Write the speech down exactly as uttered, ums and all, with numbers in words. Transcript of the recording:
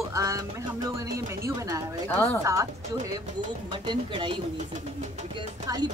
आ, हम लोगों ने ये मेन्यू बनाया हुआ है कि हाँ। साथ जो है वो मटन कढ़ाई होनी जरूरी है, because खाली।